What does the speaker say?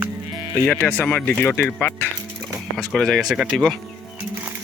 তো ইয়াতে আছে আমাৰ দীঘলতিৰ পাত। তো ভাস্কৰে যাই আছে কাটিব।